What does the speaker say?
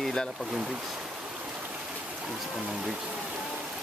Ilalapag yung bridge. Yung ng bridge.